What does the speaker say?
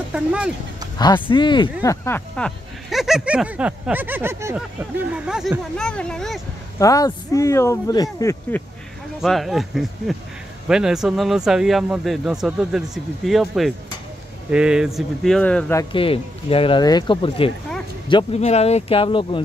Tan mal. Ah, sí. Mi mamá sí guanave la vez. Ah, sí, hombre. Bueno, eso no lo sabíamos de nosotros del Cipitío, pues. El Cipitío de verdad que le agradezco porque yo primera vez que hablo con el